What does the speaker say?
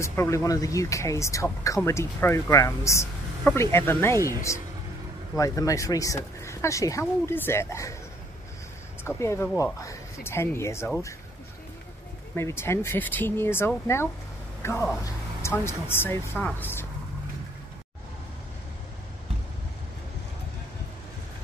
Probably one of the UK's top comedy programmes probably ever made. Like the most recent. Actually, how old is it? It's got to be over, what, 10 years old? Maybe 10, 15 years old now? God, time's gone so fast.